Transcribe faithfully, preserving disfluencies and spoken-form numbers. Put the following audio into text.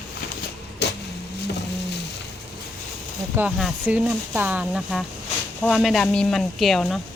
แล้วก็หาซื้อน้ำตาลนะคะ เพราะว่าแม่ดามีมันแก้วเนาะ